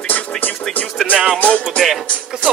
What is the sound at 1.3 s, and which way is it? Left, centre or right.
Speech, left.